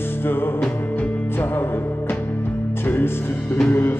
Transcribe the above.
A metallic taste in his.